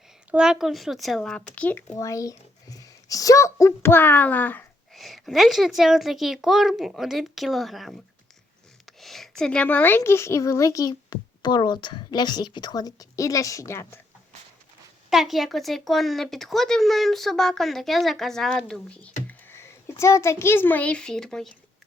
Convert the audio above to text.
Лакомство — це лапки. Ой. Все упало. Дальше це отакий корм 1 кілограм. Це для маленьких і великих пород. Для всіх підходить. І для щенят. Так як оцей корм не підходив моїм собакам, так я заказала другий. І це отакий з моєю фірмою.